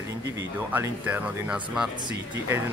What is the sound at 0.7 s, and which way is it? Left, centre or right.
Speech, centre.